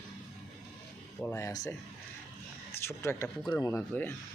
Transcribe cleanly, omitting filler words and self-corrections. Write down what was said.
পলায় আছে, ছোট্ট একটা পুকুরের মতন করে।